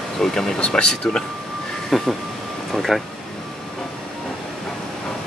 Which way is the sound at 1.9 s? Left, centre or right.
Centre.